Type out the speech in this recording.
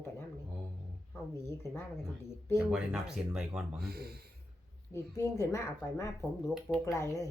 ไปนำนี่ โอ้ เฮาหวีขึ้นมามันก็สิดีดปิ้ง จะบ่ได้นับเส้นไว้ก่อนบ่ฮะ ดีดปิ้งขึ้นมาเอาไปมาผมดกปกไหล่เลย